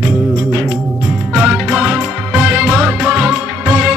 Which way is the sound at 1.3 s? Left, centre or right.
Centre.